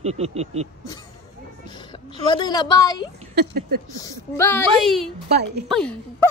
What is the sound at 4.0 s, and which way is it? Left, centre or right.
A woman's voice, centre.